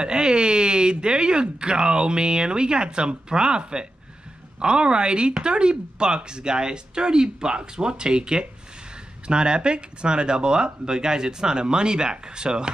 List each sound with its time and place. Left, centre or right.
0.0 s speech: right